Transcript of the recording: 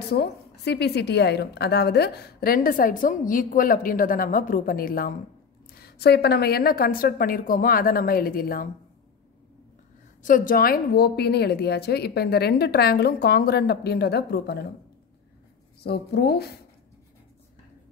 CBCID ஆயிரும். அதாவது ரெண்டு சைட்ஸும் ஈக்குவல் அப்படின்றத நம்ம ப்ரூவ் பண்ணிடலாம். ஸோ இப்போ நம்ம என்ன கன்ஸ்ட்ரக்ட் பண்ணியிருக்கோமோ அதை நம்ம எழுதிடலாம். ஸோ ஜாயின் ஓபின்னு எழுதியாச்சு. இப்போ இந்த ரெண்டு ட்ரையாங்கிளும் காங்குரண்ட் அப்படின்றத ப்ரூவ் பண்ணணும். So proof.